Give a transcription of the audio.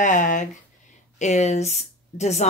Bag is designed.